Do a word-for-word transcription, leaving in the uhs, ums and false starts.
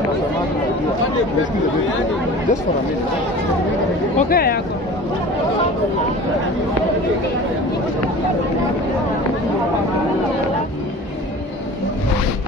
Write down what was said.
Just for a minute. Pokea yako.